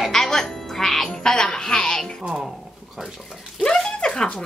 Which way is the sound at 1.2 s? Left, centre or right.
Centre.